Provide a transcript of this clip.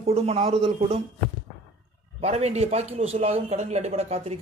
கூடும், மன ஆறுதல் கூடும். வரவேண்டிய பாக்கில் வசூலாகும். கடன்கள் அடிபட காத்திருக்க.